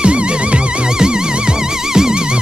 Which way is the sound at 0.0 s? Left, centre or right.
Right.